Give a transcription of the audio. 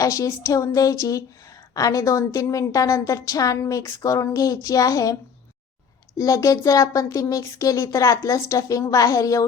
अशीच ठेवून द्यायची आणि 2-3 मिनटानंतर छान मिक्स करून घ्यायची आहे. लगेच जर आपण ती मिक्स केली तर आतलं स्टफिंग बाहेर येऊ.